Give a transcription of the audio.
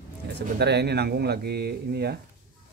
Ya, sebentar ya, ini nanggung lagi ini ya.